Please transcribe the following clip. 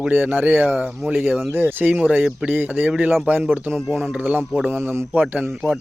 கூடிய நிறைய மூலிகை வந்து செய்முறை எப்படி, அதை எப்படிலாம் பயன்படுத்தணும் போகணுன்றதெல்லாம் போடுவேன். அந்த முப்பாட்டன்.